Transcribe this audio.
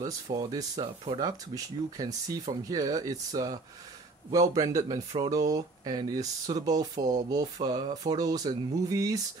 For this product, which you can see from here, it's well-branded Manfrotto and is suitable for both photos and movies.